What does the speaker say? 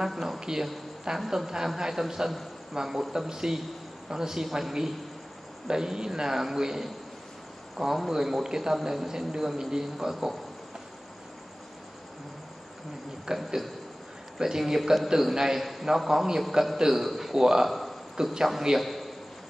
Nọ kia, 8 tâm tham, 2 tâm sân và 1 tâm si, đó là si hoài nghi. Đấy là có 11 cái tâm đấy nó sẽ đưa mình đi đến cõi khổ. Nghiệp cận tử. Vậy thì nghiệp cận tử này nó có nghiệp cận tử của cực trọng nghiệp.